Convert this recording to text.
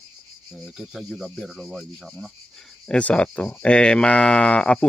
Che ti aiuta a berlo poi, diciamo, no? Esatto, ma appunto.